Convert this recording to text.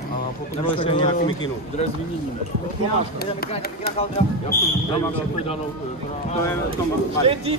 Nebo ještě nějaký mikinu. Dres vyměníme. Já mám to je to.